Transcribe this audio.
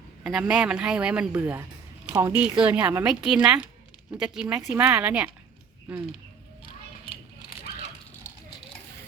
อันนั้นแม่มันให้ไว้มันเบื่อ ของดีเกินค่ะ มันไม่กินนะ มันจะกินแม็กซิม่าแล้วเนี่ย